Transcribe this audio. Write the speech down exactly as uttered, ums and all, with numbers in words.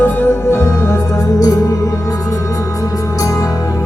ใจ